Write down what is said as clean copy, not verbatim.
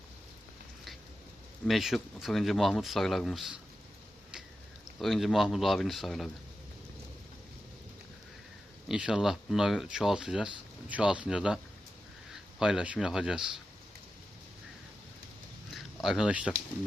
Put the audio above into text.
Meşhur Fırıncı Mahmut sarılarımız. Fırıncı Mahmut abinin sarıları. İnşallah bunları çoğaltacağız. Çoğaltınca da paylaşım yapacağız. Arkadaşlar.